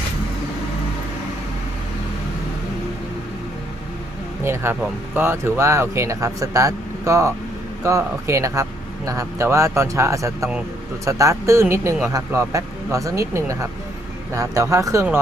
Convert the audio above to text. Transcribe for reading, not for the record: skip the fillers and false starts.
นี่นะครับผมก็ถือว่าโอเคนะครับสตาร์ทก็โอเคนะครับแต่ว่าตอนเช้าอาจจะต้องสตาร์ทตื้นนิดนึงครับรอแป๊บรอสักนิดนึงนะครับ แต่ถ้าเครื่องร้อน